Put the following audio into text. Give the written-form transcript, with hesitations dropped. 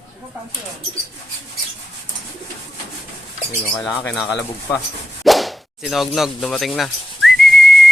Yun, oh, kailangan kinakalabog pa. Si Nognog, dumating na.